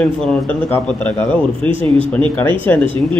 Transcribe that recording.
இன்ஃபர்னோட்டிருந்து காப்பாற்றுறதுக்காக ஒரு ஃப்ரீஸையும் யூஸ் பண்ணி கடைசியாக இந்த சிங்கிள்.